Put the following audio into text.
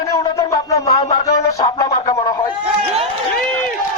ওনাদের আপনার মার্কা হলো শাপলা মার্কা মনে হয়।